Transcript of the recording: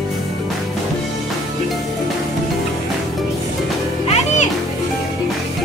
Annie!